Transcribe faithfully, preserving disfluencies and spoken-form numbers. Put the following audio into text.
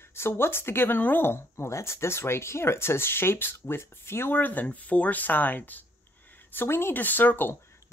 So what's the given rule? Well, that's this right here. It says shapes with fewer than four sides. So we need to circle